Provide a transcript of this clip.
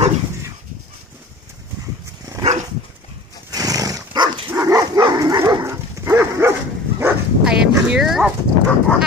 I am here.